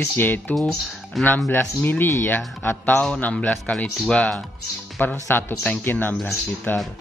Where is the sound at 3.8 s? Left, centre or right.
Centre.